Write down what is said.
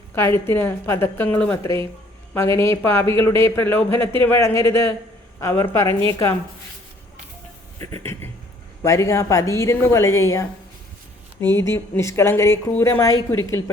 കഴുത്തിന് പതക്കങ്ങളുമത്രേ. മകനെ, പാപികളുടെ പ്രലോഭനത്തിന് വഴങ്ങരുത്. അവർ പറഞ്ഞേക്കാം, വരിക, പതിയിരുന്ന് കൊല ചെയ്യാം. നീതി നിഷ്കളങ്കരെ ക്രൂരമായി കുരുക്കിൽ.